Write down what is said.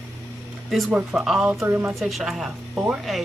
This worked for all three of my texture. I have 4A,